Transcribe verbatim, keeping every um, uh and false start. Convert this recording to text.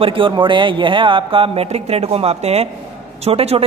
ऊपर की ओर मोड़े हैं, यह आपका मैट्रिक थ्रेड को मापते हैं। छोटे छोटे।